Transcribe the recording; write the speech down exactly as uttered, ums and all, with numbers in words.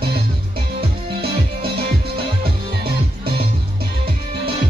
(no speech)